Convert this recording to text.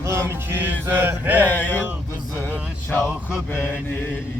Ki zöhre yıldızı şavkı beni.